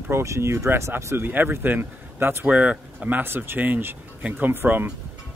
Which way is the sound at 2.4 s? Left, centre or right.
Centre.